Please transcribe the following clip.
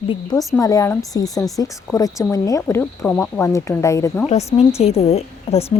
Big boss Malayalam season 6 കുറച്ചു മുന്നേ ഒരു പ്രൊമോ വന്നിട്ടുണ്ടായിരുന്നു. റസ്മിൻ ചെയ്തത് റസ്മിൻ.